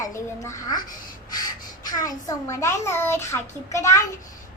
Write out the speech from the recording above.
อย่าลืมนะคะ ถ่ายส่งมาได้เลย ถ่ายคลิปก็ได้